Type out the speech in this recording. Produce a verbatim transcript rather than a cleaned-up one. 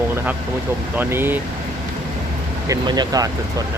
งนะครับท่านผู้ชมตอนนี้ เป็นบรรยากาศสดๆนะ